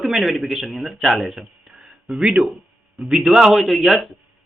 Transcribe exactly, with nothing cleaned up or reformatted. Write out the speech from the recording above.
Document વેરિફિકેશનની અંદર ચાલે છે. વિડો, વિધવા હોય તો યસ.